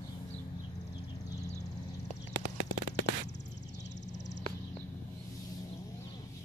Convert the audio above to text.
(no speech)